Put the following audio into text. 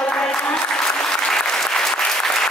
ございます。